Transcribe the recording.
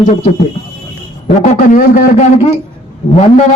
చెప్పి ఒక్కొక్క నియోజకవర్గానికి 100.